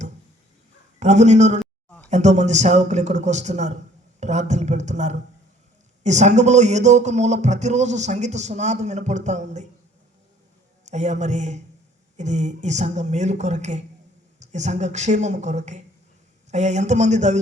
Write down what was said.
ప్రభు నిన్ను ఎంతోమంది సేవకులు ఇక్కడికి వస్తున్నారు, ప్రార్థనలు పెడుతున్నారు. ఈ సంఘంలో ఏదో ఒక మూల ప్రతిరోజు సంగీత సునాదం వినపడుతూ ఉంది. అయ్యా, మరి ఇది ఈ సంఘం మేలు కొరకే, ఈ సంఘ క్షేమం కొరకే. అయ్యా, ఎంతమంది.